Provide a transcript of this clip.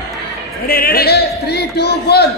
Ready, 3, 2, 1.